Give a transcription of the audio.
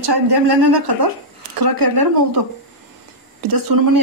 Çayım demlenene kadar krakerlerim oldu. Bir de sunumunu.